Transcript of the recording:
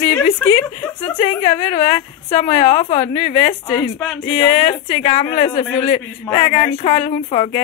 Blive beskidt, så tænker jeg, ved du hvad, så må jeg ofre en ny vest til hende. Spand til gamle. Yes, til gamle selvfølgelig. Hver gang Kold, hun får.